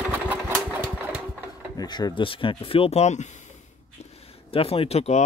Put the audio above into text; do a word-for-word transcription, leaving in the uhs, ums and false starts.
Make sure to disconnect the fuel pump. Definitely took off.